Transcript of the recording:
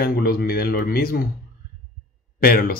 Triángulos miden lo mismo, pero los